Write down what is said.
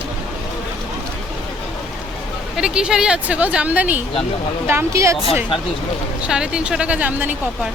এটা কি শাড়ি যাচ্ছে গো? জামদানি। দাম কি যাচ্ছে? 350 টাকা জামদানি কপার।